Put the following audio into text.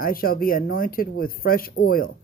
I shall be anointed with fresh oil.